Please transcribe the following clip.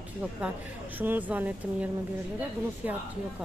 Yok, ben şunu zannettim 21 lira. Bunun fiyatı yok.